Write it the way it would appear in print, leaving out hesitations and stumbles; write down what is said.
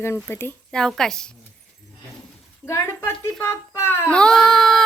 गणपती सावकाश. गणपती बाप्पा.